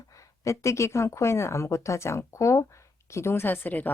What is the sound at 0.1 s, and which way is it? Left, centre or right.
Speech, left.